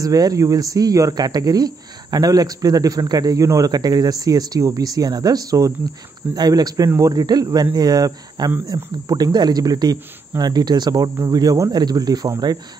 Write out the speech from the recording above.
Where you will see your category, and I will explain the different category. You know the categories as CST, OBC and others. So I will explain more detail when I'm putting the eligibility details about video on eligibility form, right?